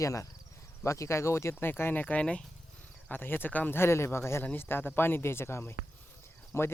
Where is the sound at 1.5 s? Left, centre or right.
Left.